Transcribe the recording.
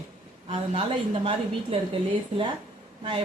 அதனால் இந்த மாதிரி வீட்டில் இருக்க லேஸில் நான்.